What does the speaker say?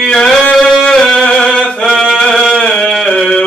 Θεού.